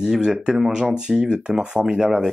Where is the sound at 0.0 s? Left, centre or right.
Centre.